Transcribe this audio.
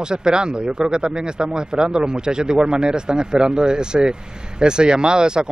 Esperando, yo creo que también estamos esperando, los muchachos de igual manera están esperando ese llamado, esa